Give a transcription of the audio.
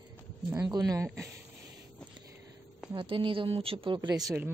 El mango no ha tenido mucho progreso. El